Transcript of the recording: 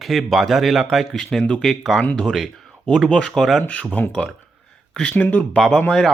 বাজার এলাকায় কৃষ্ণেন্দুকে কান ধরে ওঠবস করান শুভঙ্কর। কৃষ্ণেন্দুর বাবা মায়ের।